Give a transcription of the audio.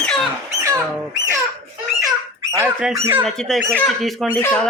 Okay. Hi friends, మీకు నచ్చితే ఇక్కడ వచ్చి తీసుకోండి. చాలా.